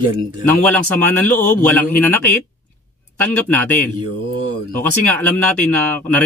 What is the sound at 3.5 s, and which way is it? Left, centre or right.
Speech, centre.